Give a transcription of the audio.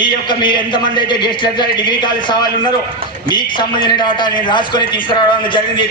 ఈ యొక్క మీరు ఎంతమంది అయితే guest lecture degree college సవాళ్ళు ఉన్నారో మీకు సంబంధించిన డాటా నేను రాసుకొని తీసుకురావడం జరిగింది.